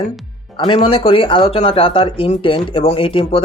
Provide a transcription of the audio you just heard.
আমি মনে করি আলোচনাটা তার ইন্টেন্ট এবং এই টিম।